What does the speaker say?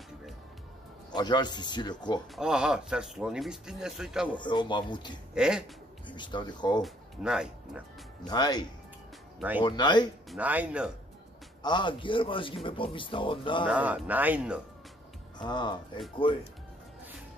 Be. Ađar si sile ko? Aha, sar sloni misline soj tano? E, o mamuti. E? Me mislinav deka o. Naj, na. Naj. Naj. O naj? Naj, n. A, germanski, me pa mislinav o naj. Na, naj, n. A, e koj?